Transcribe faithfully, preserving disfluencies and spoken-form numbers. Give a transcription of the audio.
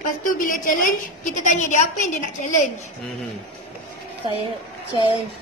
Lepas tu bila challenge, kita tanya dia apa yang dia nak challenge. Hmm. Saya challenge.